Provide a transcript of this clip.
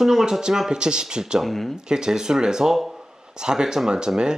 수능을 쳤지만 177점. 이렇게 재수를 해서 400점 만점에.